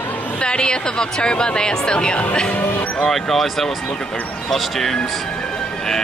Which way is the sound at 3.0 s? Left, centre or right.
Centre.